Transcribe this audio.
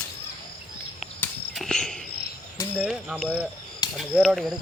புல்லு நாம் அந்த வேரோடு எடுக்க.